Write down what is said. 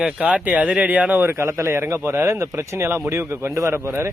கார்த்தி அதிரடியான ஒரு களத்துல இறங்க போறாரு. இந்த பிரச்சனையெல்லாம் முடிவுக்கு கொண்டு வர போறாரு.